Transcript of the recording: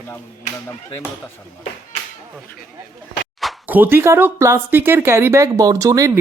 ওনার নাম প্রেমলতা শর্মা। ক্ষতিকারক প্লাস্টিকের ক্যারিব্যাগ বর্জনের।